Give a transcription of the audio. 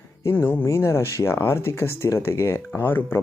ಇನ್ನು ಮೀನರಾಶಿಯ ಆರ್ಥಿಕ ಸ್ಥಿರತೆಗೆ 6.